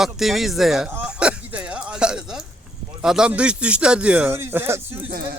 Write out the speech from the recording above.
Aktivi izle ya. Algida'ya, Algida'dan Adam dış düşler diyor. Siyoniz'e, Siyoniz'e.